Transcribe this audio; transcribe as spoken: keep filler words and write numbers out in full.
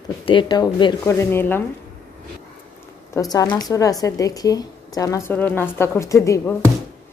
তো তেটাও বের করে নিলাম। তো চানাচুর আছে, দেখি চানাচুরও নাস্তা করতে দিব।